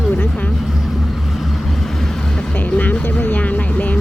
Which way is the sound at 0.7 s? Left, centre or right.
Centre.